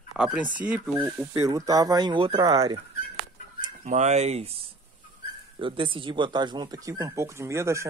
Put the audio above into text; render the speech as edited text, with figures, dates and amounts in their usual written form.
A princípio, o peru estava em outra área, mas eu decidi botar junto aqui com um pouco de medo, achando